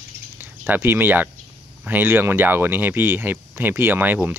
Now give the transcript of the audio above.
ถ้าพี่ไม่อยาก ให้เรื่องมันยาวกว่านี้ให้พี่เอามาให้ผม